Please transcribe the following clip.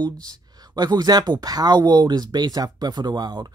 Like, for example, Palworld is based off Breath of the Wild.